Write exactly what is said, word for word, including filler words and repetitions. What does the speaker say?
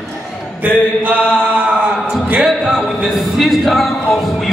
They are together with the sister of.